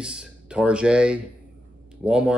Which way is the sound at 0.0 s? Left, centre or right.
Centre.